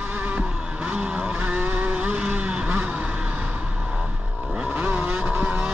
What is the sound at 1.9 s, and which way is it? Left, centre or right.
Vehicle, right.